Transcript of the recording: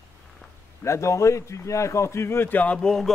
La denrée, tu viens quand tu veux, t'es un bon gars.